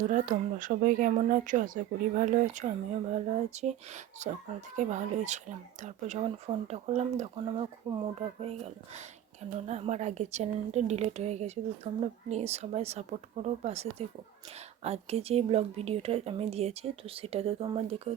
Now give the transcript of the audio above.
বন্ধুরা, তোমরা সবাই কেমন আছো? আশা করি ভালো আছো। আমিও ভালো আছি। সকাল থেকে ভালোই ছিলাম, তারপর যখন ফোনটা করলাম তখন আমার খুব মুড অফ হয়ে গেল, কেননা আমার আগের চ্যানেলটা ডিলিট হয়ে গেছে। তো তোমরা প্লিজ সবাই সাপোর্ট করো, পাশে থেকো। আজকে যে ব্লগ ভিডিওটা আমি দিয়েছি, তো সেটা তো তোমরা দেখে।